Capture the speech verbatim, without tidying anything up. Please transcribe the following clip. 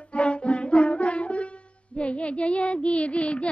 Jaya Jaya Girija.